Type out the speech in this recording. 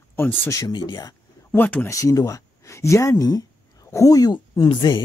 On social media. Watu wanashindwa, yani huyu mzee.